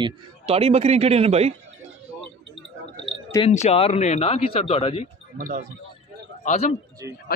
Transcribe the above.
تہاڈی بکریاں کیہڑیاں نیں بھائی؟ تن چار نیں۔ ناں کی سر تہاڈا جی؟ محمد اعظم۔ اعظم؟ جی۔